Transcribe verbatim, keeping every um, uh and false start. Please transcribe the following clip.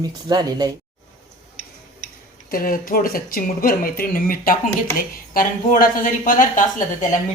Mix झालेलं आहे. तर थोडंसं चिमूटभर मैत्रिणी मीठ टाकून घेतले, कारण गोडाचा जरी पदार्थ असला तर त्याला मीठ.